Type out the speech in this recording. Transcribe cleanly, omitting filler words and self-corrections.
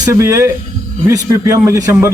BA 20 ppm म्हणजे 100.